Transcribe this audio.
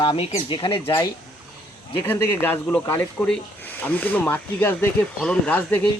আমি যেখানে যাই, যেখান থেকে গাছগুলো কালেক্ট করি, আমি কিন্তু মাতৃ গাছ দেখে, ফলন গাছ দেখেই।